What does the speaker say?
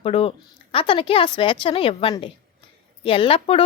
అతనికి ఆ స్వేచ్ఛను ఇవ్వండి. ఎల్లప్పుడూ.